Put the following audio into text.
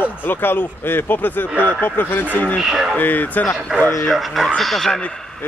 Lokalu po preferencyjnych cenach przekazanych.